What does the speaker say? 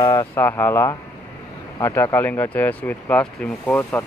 Sahala, ada Kalingga Jaya Sweet Plus, Dream Coach,